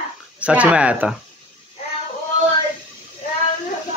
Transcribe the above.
सच में आया था।